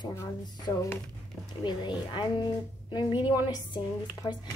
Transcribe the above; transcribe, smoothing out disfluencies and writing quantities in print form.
Sounds so really, I really want to sing these parts.